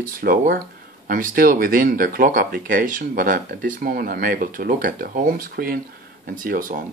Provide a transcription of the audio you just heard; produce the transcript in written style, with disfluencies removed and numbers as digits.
Slower. I'm still within the clock application, but at this moment I'm able to look at the home screen and see also on